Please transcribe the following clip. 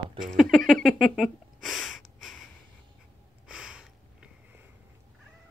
Knocked over.